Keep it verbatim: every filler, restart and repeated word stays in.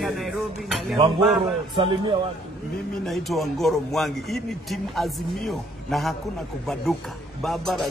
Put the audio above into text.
Nairobi na leo. Wangoro, salimia watu. Mimi naitwa Wangoro Mwangi. Hii ni timu Azimio na hakuna kubaduka. Baba.